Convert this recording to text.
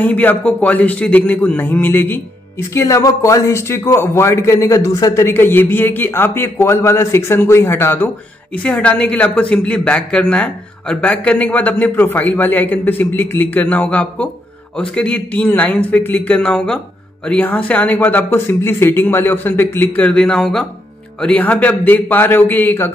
कहीं भी आपको कॉल हिस्ट्री देखने को नहीं मिलेगी। इसके अलावा कॉल हिस्ट्री को अवॉइड करने का दूसरा तरीका ये भी है कि आप ये कॉल वाला सेक्शन को ही हटा दो। इसे हटाने के लिए आपको सिंपली बैक करना है और बैक करने के बाद अपने प्रोफाइल वाले आइकन पे सिंपली क्लिक करना होगा आपको, और उसके लिए 3 लाइन्स पे क्लिक करना होगा और यहाँ से आने के बाद आपको सिंपली सेटिंग वाले ऑप्शन पे क्लिक कर देना होगा। और यहाँ पे आप देख पा रहे होगे एक